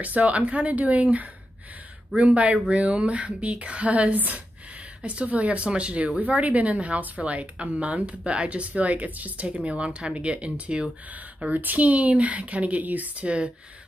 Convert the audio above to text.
So I'm kind of doing room by room because I still feel like I have so much to do. We've already been in the house for like a month, but I just feel like it's just taken me a long time to get into a routine, kind of get used to